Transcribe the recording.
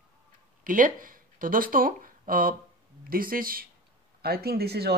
Clear? तो दोस्तों this is, I think this is all.